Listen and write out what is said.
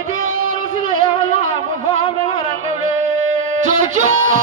Coco.